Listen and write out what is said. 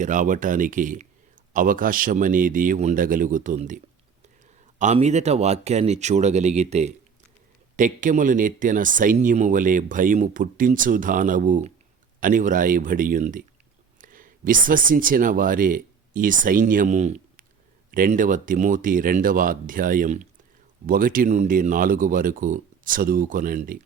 రావటానికి అవకాశమనేది ఉండగలుగుతుంది. ఆ మీదట వాక్యాన్ని చూడగలిగితే, టెక్కెములు నెత్తిన సైన్యము వలె భయము పుట్టించుదానవు అని వ్రాయబడియుంది. విశ్వసించిన వారే ఈ సైన్యము. 2వ తిమోతి 2వ అధ్యాయం 1 నుండి 4 వరకు చదువుకొనండి.